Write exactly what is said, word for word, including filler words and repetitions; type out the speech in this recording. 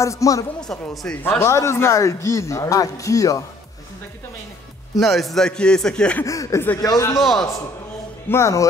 Mano, eu vou mostrar pra vocês. Vários narguile aqui, ó. Esses aqui também, né? Não, esses aqui, esse aqui é, esse aqui é os nossos. Mano,